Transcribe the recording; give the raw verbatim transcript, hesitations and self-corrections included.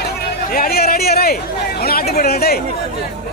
ஏய் அடியார் அடியார் அவனை ஆட்டு போயிடுடா டேய்.